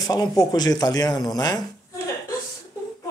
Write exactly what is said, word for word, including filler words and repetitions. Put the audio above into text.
Fala um pouco de italiano, né?